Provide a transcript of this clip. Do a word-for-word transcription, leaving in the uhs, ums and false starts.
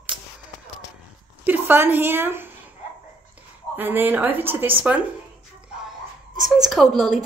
Bit of fun here. And then over to this one. This one's called Lolly.